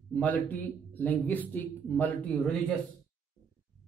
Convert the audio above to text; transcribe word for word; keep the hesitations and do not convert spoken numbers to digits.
Multi linguistic, multi religious.